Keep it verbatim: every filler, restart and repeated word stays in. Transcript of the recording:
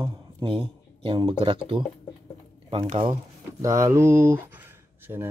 Nih yang bergerak tuh pangkal. Lalu saya